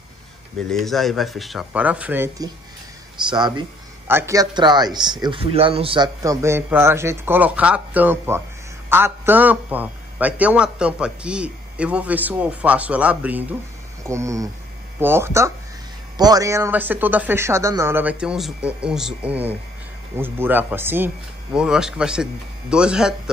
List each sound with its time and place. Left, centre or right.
0.6 s a man's voice: centre